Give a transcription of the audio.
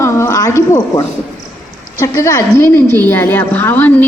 ఆగిపోకూడదు, చక్కగా అధ్యయనం చేయాలి. ఆ భావాన్ని.